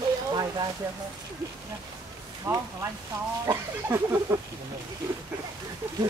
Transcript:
ហើយតាទៀតបងស្រឡាញ់ស។